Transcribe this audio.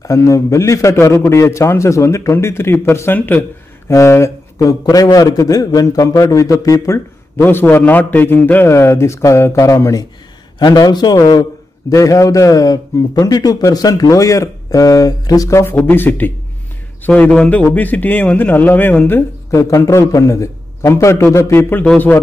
அந்த belly fat வரக்கூடிய chances வந்து 23% குறைவாக இருக்குது when compared with the people those who are not taking this Karamani. And also they have the 22% lower risk of obesity. So இது வந்து ஒபிசிட்டியையும் வந்து நல்லாவே வந்து கண்ட்ரோல் பண்ணுது compared to the people those who are.